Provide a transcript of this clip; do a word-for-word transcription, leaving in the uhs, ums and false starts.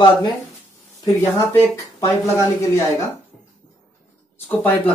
बाद में फिर यहाँ पे एक पाइप लगाने के लिए आएगा, इसको पाइप लगा।